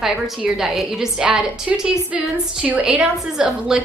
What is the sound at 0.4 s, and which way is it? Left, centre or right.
A woman's voice, centre.